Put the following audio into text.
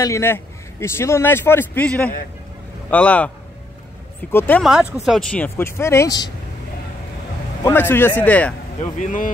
Ali, né? Estilo Need for Speed, né? É. Olha lá, ó. Ficou temático o Celtinha, ficou diferente. Como é que surgiu essa ideia? Eu vi num.